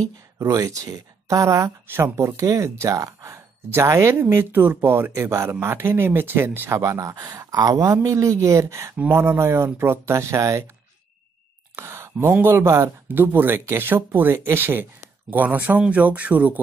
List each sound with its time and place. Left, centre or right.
0.4 s speech: right
1.9 s speech: right
6.8 s speech: right
7.2 s speech: right
11.7 s speech: right
13.2 s speech: right